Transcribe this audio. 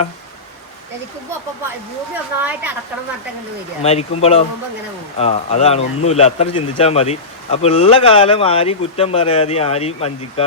മരിക്കുമ്പോഴോ? ആ, അതാണ്, ഒന്നുമില്ല, അത്ര ചിന്തിച്ചാൽ മതി. അപ്പൊ ഉള്ള കാലം ആരെയും കുറ്റം പറയാതെ ആരെയും വഞ്ചിക്കാതെ.